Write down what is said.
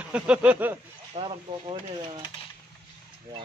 Parang kukunin ah.